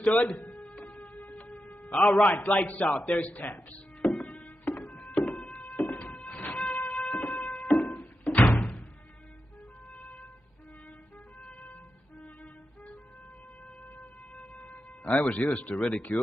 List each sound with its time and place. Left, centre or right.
0.4 s music: left
0.7 s music: centre
4.1 s music: centre
5.8 s a sound: left
8.5 s music: left
14.3 s a sound: left